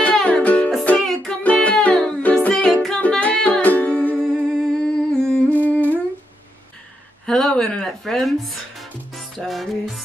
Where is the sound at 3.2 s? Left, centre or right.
Left.